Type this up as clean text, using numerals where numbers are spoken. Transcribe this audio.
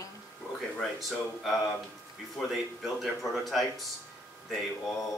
Okay, right. So before they build their prototypes, they all